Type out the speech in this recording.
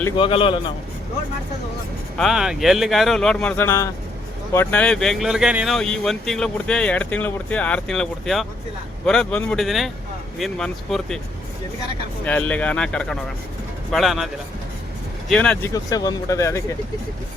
ಅಲ್ಲಿಗೆ ಹೋಗಲ್ವಲ್ಲ ನಾವು. ಲೋಡ್ ಮಾಡ್ಸೋದು ಹೋಗೋದು. ಹಾಂ, ಎಲ್ಲಿಗಾದ್ರೂ ಲೋಡ್ ಮಾಡ್ಸೋಣ. ಒಟ್ಟಿನಲ್ಲಿ ಬೆಂಗಳೂರಿಗೆ ನೀನು ಈ ಒಂದು ತಿಂಗಳು ಬಿಡ್ತೀಯ, 2 ತಿಂಗಳು ಬಿಡ್ತೀಯ, 6 ತಿಂಗಳು ಬಿಡ್ತೀಯ? ಗೊತ್ತಿಲ್ಲ. ಬರೋದು ಬಂದ್ಬಿಟ್ಟಿದ್ದೀನಿ. ನೀನು ಮನಸ್ಫೂರ್ತಿ. ಎಲ್ಲಿಗಾರ ಕರ್ಕೊಂಡು. ಎಲ್ಲಿಗಾನ ಕರ್ಕೊಂಡು ಹೋಗೋಣ, ಬೇಡ ಅನ್ನೋದಿಲ್ಲ. ಜೀವನ ಜಿಗುಪ್ಸೆ ಬಂದ್ಬಿಟ್ಟದೆ ಅದಕ್ಕೆ.